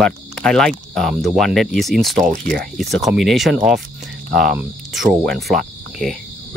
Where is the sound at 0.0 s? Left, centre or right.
Centre.